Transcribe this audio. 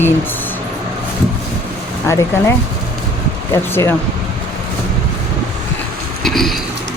Beans, আর এখানে capsicum.